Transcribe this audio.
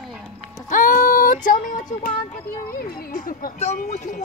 Oh, tell me what you want, what you really want. Tell me what you